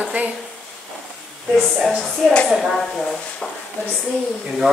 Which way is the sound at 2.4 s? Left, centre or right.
Centre.